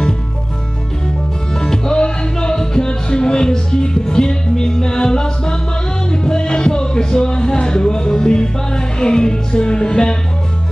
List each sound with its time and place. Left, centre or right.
1.5 s music: left